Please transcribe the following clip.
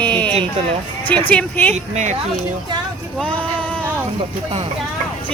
มีจิ้มตลอด ชิมชิมพี่ ติดแม่กู ว้าว มันแบบคือต่าง